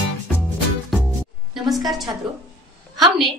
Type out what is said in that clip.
नमस्कार छात्रों, हमने।